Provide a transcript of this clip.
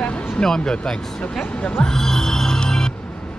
No, I'm good, thanks. Okay, good luck.